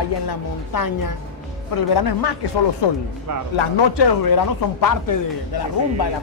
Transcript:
En la montaña. Pero el verano es más que solo sol. Claro. Las noches del verano son parte de la rumba, de la